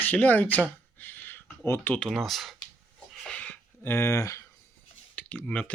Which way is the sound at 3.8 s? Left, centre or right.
Left.